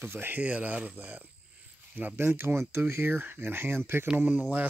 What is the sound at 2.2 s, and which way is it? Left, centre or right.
Speech, right.